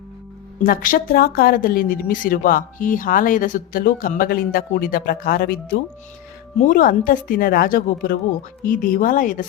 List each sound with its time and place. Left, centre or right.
0.6 s speech: left